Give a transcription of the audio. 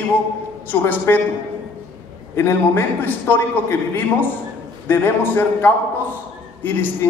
Su respeto. En el momento histórico que vivimos, debemos ser cautos y distinguir.